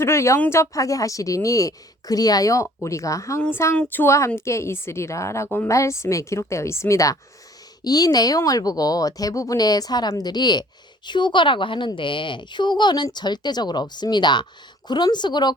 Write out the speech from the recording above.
주를 영접하게 하시리니 그리하여 우리가 항상 주와 함께 있으리라 라고 말씀에 기록되어 있습니다. 이 내용을 보고 대부분의 사람들이 휴거라고 하는데 휴거는 절대적으로 없습니다. 구름 속으로.